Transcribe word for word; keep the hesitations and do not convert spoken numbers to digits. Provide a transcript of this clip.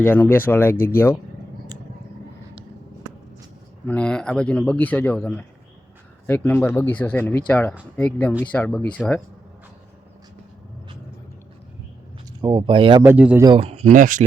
મજાનું બેસવા લાયક જગ્યાઓ. અને આ બાજુનો બગીચો જોવો તમે, એક નંબર બગીચો છે ને વિશાળ, એકદમ વિશાળ બગીચો છે. ઓ ભાઈ, આ બાજુ તો જો નેક્સ્ટ.